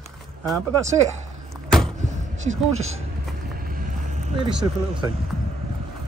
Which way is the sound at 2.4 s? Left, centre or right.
Right.